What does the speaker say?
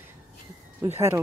We've had a